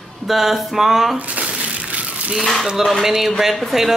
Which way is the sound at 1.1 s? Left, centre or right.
Right.